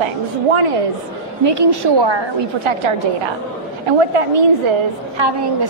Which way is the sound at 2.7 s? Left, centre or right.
Right.